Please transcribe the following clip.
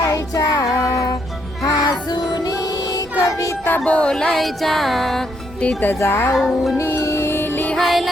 हसूनी कविता बोलायच्या, तिथं जाऊनी लिहायला.